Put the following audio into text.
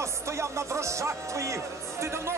Стояв на дрожжах твоїх. Ти давно.